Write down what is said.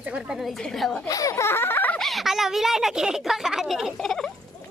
Sa kwarta na lang siya. Alam, bilay nagkikwa ka ani.